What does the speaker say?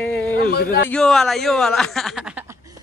यो वाला, यो वाला।